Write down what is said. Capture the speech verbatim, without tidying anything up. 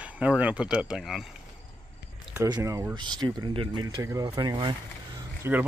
Now we're gonna put that thing on. Because, you know, we're stupid and didn't need to take it off anyway. So we got a